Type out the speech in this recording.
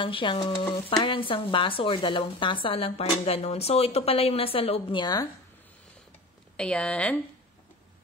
Siyang parang isang baso or dalawang tasa lang, parang ganun. So, ito pala yung nasa loob niya. Ayan.